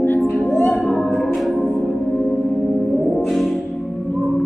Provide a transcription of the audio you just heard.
Let's go.